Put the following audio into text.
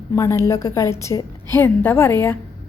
മണലിലൊക്കെ കളിച്ച് എന്താ പറയുക.